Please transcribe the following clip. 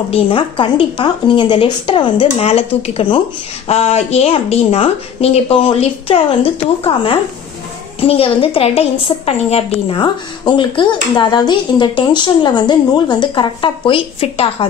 அப்படின்னா கண்டிப்பாக நீங்கள் இந்த லிஃப்டரை வந்து மேலே தூக்கிக்கணும். ஏன் அப்படின்னா நீங்கள் இப்போ லிஃப்டரை வந்து தூக்காமல் நீங்கள் வந்து த்ரெட்டை இன்சர்ட் பண்ணீங்க அப்படின்னா உங்களுக்கு இந்த, அதாவது இந்த டென்ஷனில் வந்து நூல் வந்து கரெக்டாக போய் ஃபிட் ஆகாது.